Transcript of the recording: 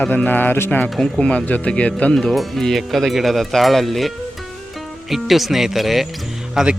ಅದನ್ನು ಅರಿಶಿನ ಕುಂಕುಮ ಜೊತೆಗೆ ತಂದು ಈ ಎಕ್ಕದ ಗಿಡದ ತಾಳಲ್ಲಿ ಇಟ್ಟು ಸ್ನೇಹಿತರೆ, ಅದಕ್ಕೆ.